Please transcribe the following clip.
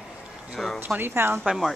You know, 20 pounds by March.